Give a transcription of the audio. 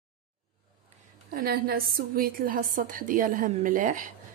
أنا هنا سويت لها السطح ديالها مليح.